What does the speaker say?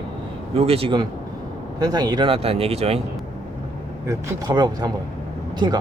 요게 지금 현상이 일어났다는 얘기죠. 그래서 푹 밟아보세요 한번. 튄가?